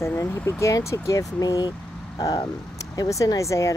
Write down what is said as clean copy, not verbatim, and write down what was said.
And he began to give me, it was in Isaiah.